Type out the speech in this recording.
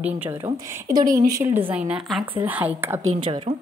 அப்படின்றவரும், இதோட இனிஷியல் டிசைனை axle hike அப்படின்றவரும்.